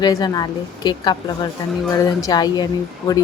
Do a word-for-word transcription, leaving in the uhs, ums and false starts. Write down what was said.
सगळेजण आले, केक कापला वरदाननी, वरदानची आई आणि वडील.